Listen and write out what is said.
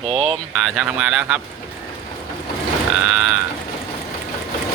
ผมช่างทำงานแล้วครับ